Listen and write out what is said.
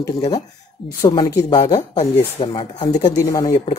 ఉంటుంది కదా, సో మనకి ఇది బాగా పనిచేస్తుంది అనమాట. అందుకని దీన్ని మనం ఎప్పుడు.